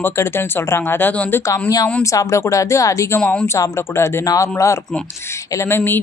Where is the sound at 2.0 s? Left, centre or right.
Left.